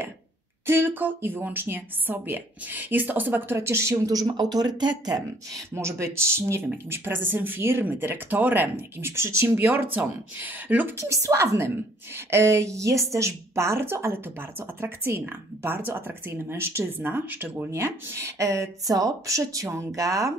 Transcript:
Tylko i wyłącznie sobie. Jest to osoba, która cieszy się dużym autorytetem. Może być, nie wiem, jakimś prezesem firmy, dyrektorem, jakimś przedsiębiorcą lub kimś sławnym. Jest też bardzo, ale to bardzo atrakcyjna. Bardzo atrakcyjny mężczyzna szczególnie, co przyciąga